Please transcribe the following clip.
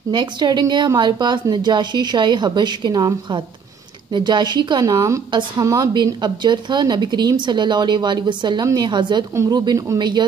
Next heading है हमारे पास Najashi Shah हबश के नाम ख़त। नजाशी का नाम असहमा बिन अबजर था। नबी करीम सल्लल्लाहु अलैहि वसल्लम ने हज़रत उमरू बिन उमैया।